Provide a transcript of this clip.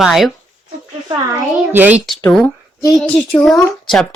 5 Chapter 5, 8 to 8 to chapter.